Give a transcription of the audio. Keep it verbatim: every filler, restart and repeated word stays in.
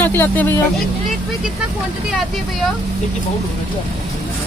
खिलाते हैं भैया? एक प्लेट में कितना क्वांटिटी आती है भैया? देखिए बहुत होगा जी आपका।